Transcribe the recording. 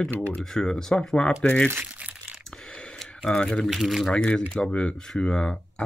Für Software-Updates. Ich hatte mich schon ein bisschen reingelesen, ich glaube, für